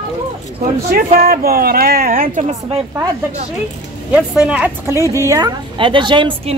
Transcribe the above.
كلشي فابور. ها أنتم الصبيبطات داكشي ديال الصناعة التقليدية. هذا جاي مسكين.